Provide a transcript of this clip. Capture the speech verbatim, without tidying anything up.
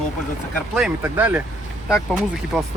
Пользоваться CarPlay и так далее. Так, по музыке.